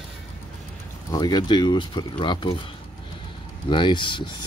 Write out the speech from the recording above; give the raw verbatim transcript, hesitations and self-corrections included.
All you gotta do is put a drop of nice